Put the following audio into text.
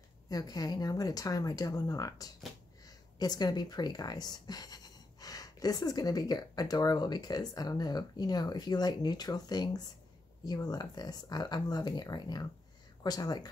Okay, now I'm going to tie my double knot. It's going to be pretty, guys. This is going to be adorable because, I don't know, you know, if you like neutral things, you will love this. I'm loving it right now. Of course, I like